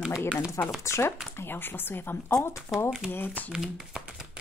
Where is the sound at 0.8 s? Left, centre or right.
Left.